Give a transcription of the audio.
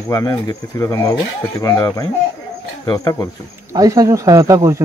ଆମେ ଯେତେ ଶୀଘ୍ର ସମ୍ଭବ କ୍ଷତିପୂରଣ ଦେବା ପାଇଁ ବ୍ୟବସ୍ଥା କରୁଛୁ। ଆଇସା ଯେଉଁ ସହାୟତା କରୁଛନ୍ତି।